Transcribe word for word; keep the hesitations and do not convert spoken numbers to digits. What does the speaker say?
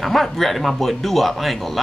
I might react to my boy Doo-Wop. I ain't gonna lie.